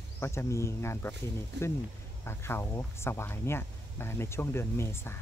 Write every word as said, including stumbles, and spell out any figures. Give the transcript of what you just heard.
ก็จะมีงานประเพณีขึ้นเขาสวายเนี่ยในช่วงเดือนเมษา